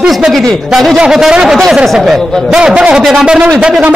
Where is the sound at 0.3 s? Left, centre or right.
Centre.